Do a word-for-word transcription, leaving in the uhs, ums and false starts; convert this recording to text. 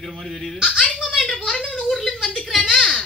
மாதிரி தெரியுது. அ- அடிங்க மாமா, என்ற பிறந்தவன ஊர்ல இருந்து வந்துக்கிறானா?